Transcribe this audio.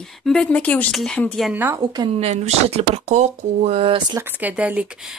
من بعد ما كيوجد اللحم ديالنا وكنوجد البرقوق وسلقت كذلك.